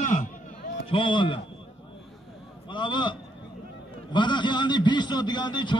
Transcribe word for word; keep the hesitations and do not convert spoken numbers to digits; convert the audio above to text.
Chog'onlar. Mana bu va'da qilgandek besh soat degandek.